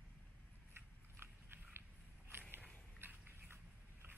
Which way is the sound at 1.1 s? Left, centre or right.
Right.